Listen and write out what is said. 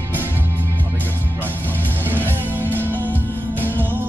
Oh, they got some great songs.